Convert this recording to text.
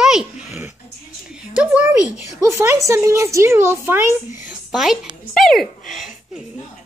Right. Don't worry. We'll find something as usual. Find better.